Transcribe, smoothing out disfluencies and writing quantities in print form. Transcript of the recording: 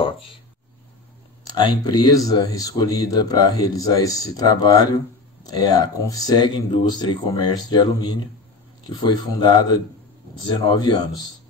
A empresa escolhida para realizar esse trabalho é a Confiseg Indústria e Comércio de Alumínio, que foi fundada há 19 anos.